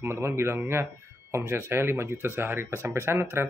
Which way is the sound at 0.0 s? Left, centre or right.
Right.